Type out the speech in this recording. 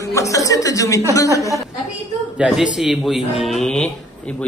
Masa sih 7 minggu? Tapi itu. Jadi si ibu ini.